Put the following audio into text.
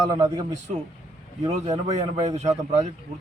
అధిగమిస్తూ ఈరోజు 80-85% ప్రాజెక్టు పూర్తి.